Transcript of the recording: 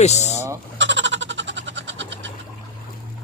Yes.